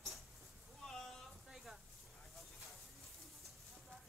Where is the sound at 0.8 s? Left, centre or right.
Centre.